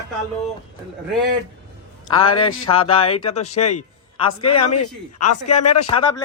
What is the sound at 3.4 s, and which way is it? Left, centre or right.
Speech, left.